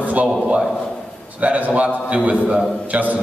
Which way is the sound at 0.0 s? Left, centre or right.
Right.